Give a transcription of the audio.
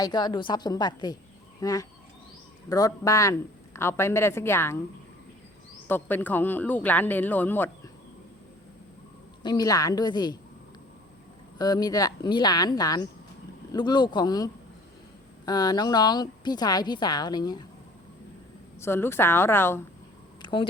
ก็ดูทรัพย์สมบัติสิใช่ไหม รถบ้านเอาไปไม่ได้สักอย่าง ตกเป็นของลูกหลานเหลนโหลนหมด ไม่มีหลานด้วยสิ เออ มีแต่มีหลานหลาน ลูกๆของ น้องๆ พี่ชายพี่สาวอะไรเงี้ย ส่วนลูกสาวเรา คง